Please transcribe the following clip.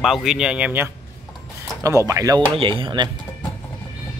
Bao ghin nha anh em nhé. Nó bỏ bãi lâu nó vậy anh em.